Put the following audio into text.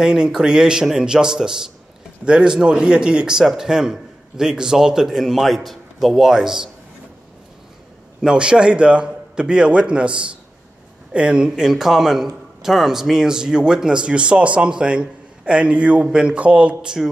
Maintaining creation in justice. There is no deity except Him, the exalted in might, the wise. Now, shahida, to be a witness, in common terms, means you witnessed, you saw something, and you've been called to